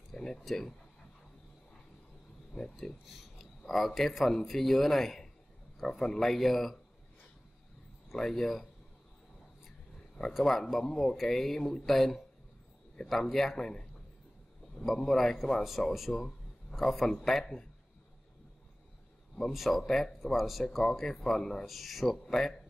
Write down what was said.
Cái nét chữ, nét chữ. Ở cái phần phía dưới này có phần layer, layer. Và các bạn bấm vô cái mũi tên, cái tam giác này này, bấm vào đây, các bạn sổ xuống có phần text này, bấm sổ text, các bạn sẽ có cái phần source text.